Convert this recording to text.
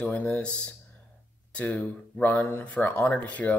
Doing this to run for an honored hero.